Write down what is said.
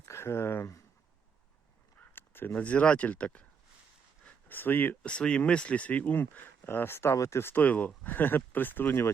Цей надзиратель так свої мислі, свій ум ставити в стойло, приструнювати.